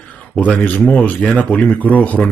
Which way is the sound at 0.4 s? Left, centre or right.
Left.